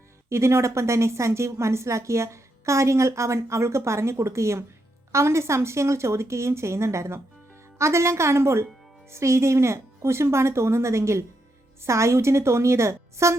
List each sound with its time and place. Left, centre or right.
0.3 s a woman's voice: right